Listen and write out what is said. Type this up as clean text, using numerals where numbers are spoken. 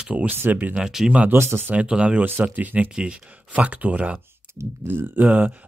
U sebi. Znači, ima dosta sam eto naveo sad tih nekih faktora.